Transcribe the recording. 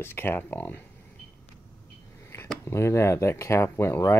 This cap on. Look at that. That cap went right.